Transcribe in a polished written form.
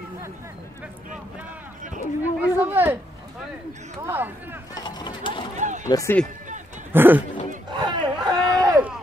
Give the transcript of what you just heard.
Merci.